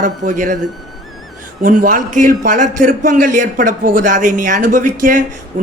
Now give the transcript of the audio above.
போகிறது. உன் வாழ்க்கையில் பல திருப்பங்கள் ஏற்பட போகுது. அதை நீ அனுபவிக்க உன்